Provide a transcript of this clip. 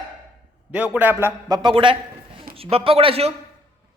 देव कुठे आहे आपला? बाप्पा कुठे आहे? बाप्पा कुठे आहे शिव?